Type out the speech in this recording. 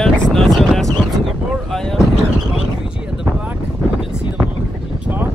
It's Nasir from Singapore. I am here at Mount Fuji at the back. You can see the Mount Fuji top.